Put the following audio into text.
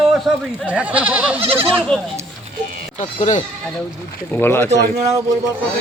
হঠাৎ করে। গলা আছে।